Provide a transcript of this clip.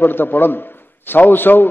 செயல்படுத்தப்படும். சவ் சவ்.